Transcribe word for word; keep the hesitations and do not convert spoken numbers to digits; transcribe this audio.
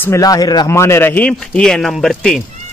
बिस्मिल्लाहिर्रहमानिर्रहीम। ये नंबर तीन।